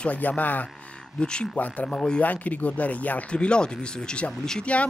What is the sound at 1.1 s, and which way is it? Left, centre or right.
Speech, centre.